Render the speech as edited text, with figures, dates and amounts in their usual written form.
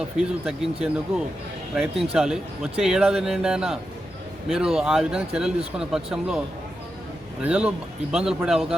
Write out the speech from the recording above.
ఫీజులు తగ్గించేందుకు ప్రయత్నించాలి. వచ్చే ఏడాది నుండి అయినా మీరు ఆ విధంగా చర్యలు తీసుకున్న పక్షంలో ప్రజలు ఇబ్బందులు పడే అవకాశం.